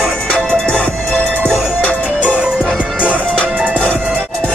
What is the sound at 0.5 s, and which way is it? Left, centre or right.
Music, left.